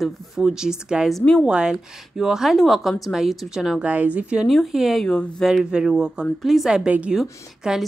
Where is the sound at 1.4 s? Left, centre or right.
Centre.